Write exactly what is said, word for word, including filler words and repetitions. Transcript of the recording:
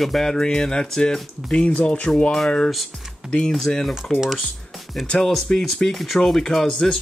A battery in, that's it. Dean's Ultra Wires, Dean's in, of course. IntelliSpeed speed control, because this